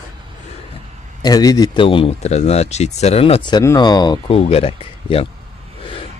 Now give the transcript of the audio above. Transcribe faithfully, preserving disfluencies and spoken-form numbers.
E, vidite unutra, znači crno, crno ko ugarak, jel?